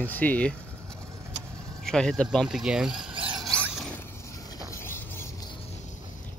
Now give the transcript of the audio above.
Can see. Try to hit the bump again.